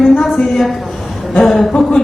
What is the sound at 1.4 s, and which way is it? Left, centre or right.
Speech, centre.